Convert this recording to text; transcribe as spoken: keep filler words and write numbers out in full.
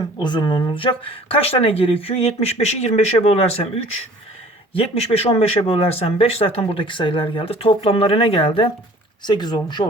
Uzunluğunu olacak. Kaç tane gerekiyor? yetmiş beşi yirmi beşe bölersem üç. yetmiş beşi on beşe bölersem beş. Zaten buradaki sayılar geldi. Toplamları ne geldi? sekiz olmuş oldu.